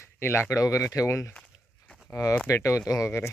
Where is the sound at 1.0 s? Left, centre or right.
Left.